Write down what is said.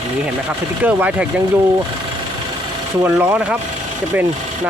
นี้เห็นไหมครับสติกเกอร์ Wildtrak ยังอยู่ ส่วนล้อนะครับ จะเป็นนะ